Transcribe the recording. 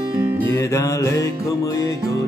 Niedaleko mojego.